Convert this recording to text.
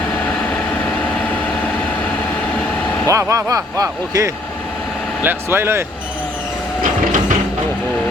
พอพอพอพอโอเค และสวยเลย โอ้โห